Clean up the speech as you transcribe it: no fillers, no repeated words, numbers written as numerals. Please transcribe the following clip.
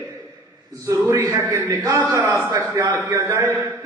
जरूरी है कि निकाह का रास्ता इख्तियार किया जाए।